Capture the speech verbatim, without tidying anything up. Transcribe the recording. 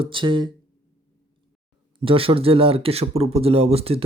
হচ্ছে যশোর জেলার কেশবপুর উপজেলায় অবস্থিত।